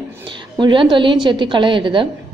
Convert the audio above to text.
മുഴുവൻ തൊലിയും ചെത്തിക്കളയരുത്.